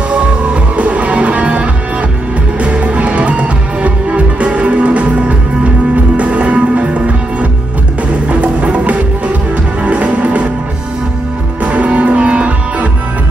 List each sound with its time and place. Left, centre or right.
0.7 s music: right
8.3 s music: right
11.6 s music: right